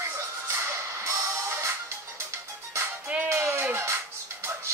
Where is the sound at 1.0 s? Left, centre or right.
Right.